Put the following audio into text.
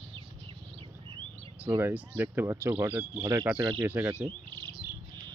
So guys, দেখতে পাচ্ছ ঘরের কাছাকাছি এসে গেছে।